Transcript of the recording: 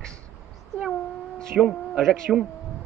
Sion. Ajaccio.